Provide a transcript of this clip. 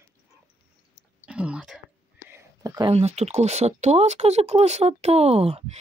Вот. Такая у нас тут красота, скажи, красота.